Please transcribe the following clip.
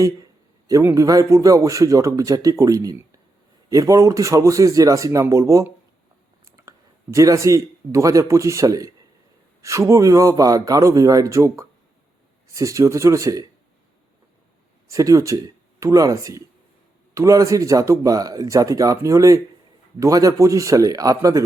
এবং বিবাহের পূর্বে অবশ্যই জটক বিচারটি করিয়ে নিন। এর পরবর্তী সর্বশেষ যে রাশির নাম বলবো, যে রাশি 2025 সালে শুভ বিবাহ বা গাঢ় বিবাহের যোগ সৃষ্টি হতে চলেছে, সেটি হচ্ছে তুলা রাশি। তুলা রাশির জাতক বা জাতিকা আপনি হলে 2025 সালে আপনাদের।